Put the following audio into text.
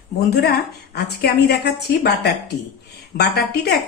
বন্ধুরা, আজকে আমি দেখাচ্ছি বাটার টি। বাটার টিটা।